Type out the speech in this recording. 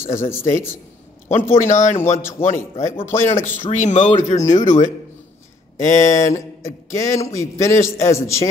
As it states. 149, 120, right? We're playing on extreme mode if you're new to it. And again, we finished as a champion.